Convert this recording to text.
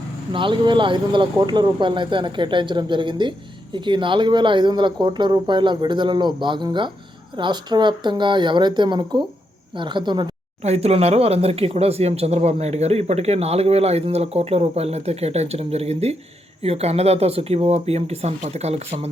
4,500 కోట్ల రూపాయలనైతే ఆయన కేటాయించడం జరిగింది. ఇక ఈ 4,500 కోట్ల రూపాయల విడుదలలో భాగంగా రాష్ట్ర వ్యాప్తంగా ఎవరైతే మనకు అర్హత ఉన్న రైతులు ఉన్నారో వారందరికీ కూడా సీఎం చంద్రబాబు నాయుడు గారు ఇప్పటికే 4,500 కోట్ల రూపాయలనైతే కేటాయించడం జరిగింది. ఈ యొక్క అన్నదాత సుఖీభవ, పిఎం కిసాన్ పథకాలకు సంబంధించి.